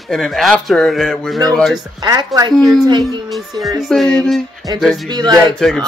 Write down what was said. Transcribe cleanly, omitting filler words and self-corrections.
And then after that, when they're like, just act like you're taking me seriously, baby, and just be like, take them